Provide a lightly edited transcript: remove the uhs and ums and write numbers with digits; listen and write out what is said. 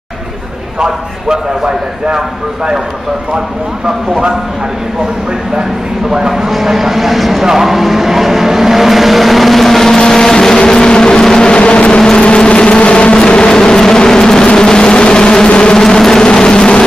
Work their way then down through Vale for the first time towards Club Corner, and it is Robin Bridge then leads the way up to take that second start.